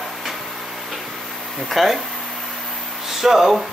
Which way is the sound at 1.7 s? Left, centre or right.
Centre.